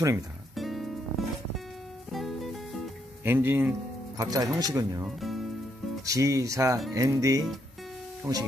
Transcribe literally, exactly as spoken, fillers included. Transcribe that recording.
입니다. 엔진 각자 형식은요, 지 사 엔 디 형식.